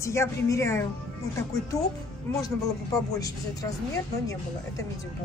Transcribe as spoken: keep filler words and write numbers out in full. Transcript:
Я примеряю вот такой топ. Можно было бы побольше взять размер, но не было. Это medium.